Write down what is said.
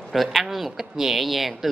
Rồi ăn một cách nhẹ nhàng từ.